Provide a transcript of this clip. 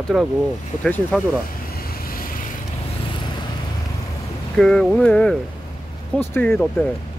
같더라고. 그거 대신 사줘라. 그 오늘 포스트잇 어때?